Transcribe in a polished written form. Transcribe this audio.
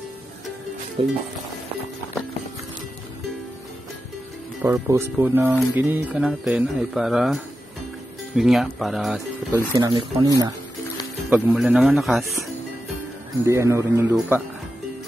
Okay. Purpose po ng ginikan natin ay para, yun nga, para katulad sinabi ko kanina, pag umulan na malakas, hindi ano rin yung lupa.